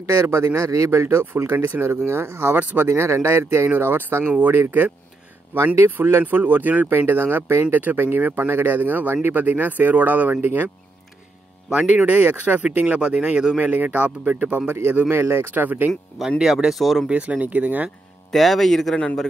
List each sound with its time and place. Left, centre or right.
0.0 s speech: right
1.0 s speech: right
2.7 s speech: right
3.0 s speech: right
4.2 s speech: right
6.9 s speech: right
7.7 s speech: right
11.7 s speech: right
14.7 s speech: right
16.2 s speech: centre
17.1 s speech: right
18.3 s speech: centre